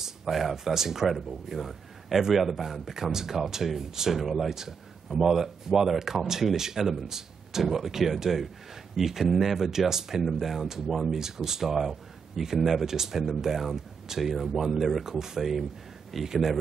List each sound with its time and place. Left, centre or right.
0.0 s a man's voice: centre
15.1 s a man's voice: centre